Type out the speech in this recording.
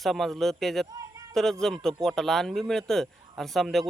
समजलं त्याच्यात तरच जमतं, पोटाला अन्न बी मिळतं आणि समध्या.